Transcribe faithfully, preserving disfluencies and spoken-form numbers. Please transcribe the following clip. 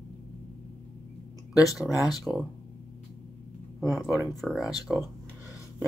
There's the Rascal. I'm not voting for Rascal.